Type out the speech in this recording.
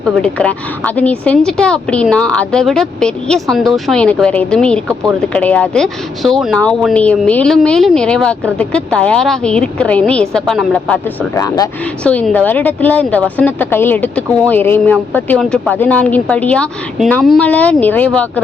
விடுக்கிறேன். அதை நீ செஞ்சுட்ட அப்படின்னா அதை விட பெரிய சந்தோஷம் எனக்கு வேறு எதுவுமே இருக்க போகிறது கிடையாது. ஸோ நான் உன்னைய மேலும் மேலும் நிறைவாக்குறதுக்கு தயாராக இருக்கிறேன்னு ஏசப்பா நம்மளை பார்த்து சொல்கிறாங்க. ஸோ இந்த வருடத்தில் இந்த வசனத்தை கையில் எடுத்துக்குவோம். எரேமியா 31:14 படியாக நம்மளை நிறைவாக்குற.